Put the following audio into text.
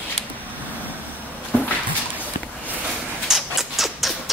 (no speech)